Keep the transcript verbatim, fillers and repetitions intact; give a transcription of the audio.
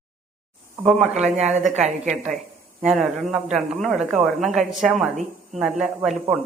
അപ്പം മക്കളെ, ഞാനിത് കഴിക്കട്ടെ. ഞാൻ ഒരെണ്ണം രണ്ടെണ്ണം എടുക്കാം, ഒരെണ്ണം കഴിച്ചാൽ മതി. നല്ല വലിപ്പമുണ്ട്.